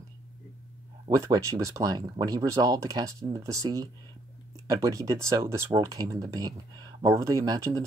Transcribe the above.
With which he was playing. When he resolved to cast it into the sea, and when he did so, this world came into being. Moreover, they imagined